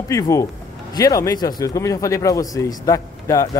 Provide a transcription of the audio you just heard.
O pivô, geralmente, senhoras e senhores, como eu já falei pra vocês, da